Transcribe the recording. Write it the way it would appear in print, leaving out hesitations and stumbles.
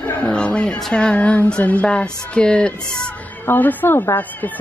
Little lanterns and baskets. Oh, this little basket's